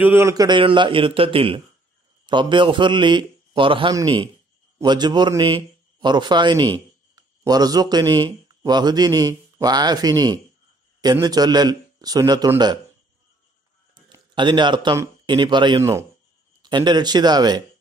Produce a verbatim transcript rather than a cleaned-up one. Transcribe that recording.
സുജൂദുകൾക്കിടയിലുള്ള ഇരുത്തത്തിൽ റബ്ബി ഗ്ഫിർലി വർഹംനി വജ്ബുർനി വർഫഅനി വർസുഖ്നി വഹ്ദിനി വആഫിനി എന്ന് ചൊല്ലൽ സുന്നത്തുണ്ട്. അതിന്റെ അർത്ഥം ഇനി പറയുന്നു. എന്റെ രക്ഷിതാവേ,